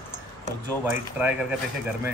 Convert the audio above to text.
और जो भाई ट्राई करके देखे घर में।